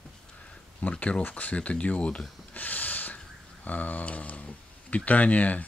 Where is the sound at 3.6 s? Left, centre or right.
Left.